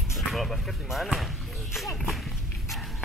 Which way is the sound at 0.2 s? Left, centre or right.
Centre.